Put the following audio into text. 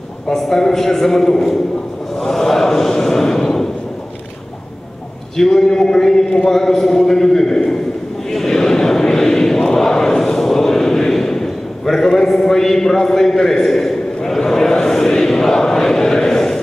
Поставивши за мету втілення в Україні поваги до свободи людини, верховенства її прав та інтересів.